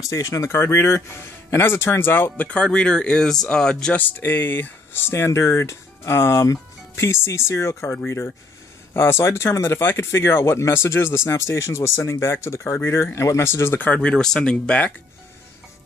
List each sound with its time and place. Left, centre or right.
0.0 s speech: left; by 4.0 s centre
4.0 s speech: left